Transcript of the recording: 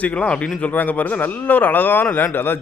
அப்படின்னு சொல்கிறாங்க பாருங்க. நல்ல ஒரு அழகான லேண்ட். அதாவது.